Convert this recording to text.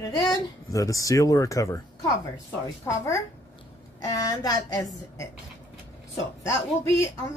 It in. Is that a seal or a cover? Cover, sorry, cover. And that is it. So that will be on.